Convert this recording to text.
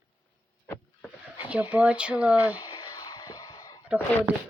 Я бачила. Проходив.